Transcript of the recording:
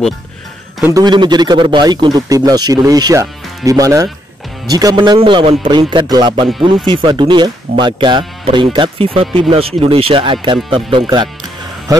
Tentu ini menjadi kabar baik untuk Timnas Indonesia, di mana jika menang melawan peringkat 80 FIFA dunia, maka peringkat FIFA Timnas Indonesia akan terdongkrak. Hal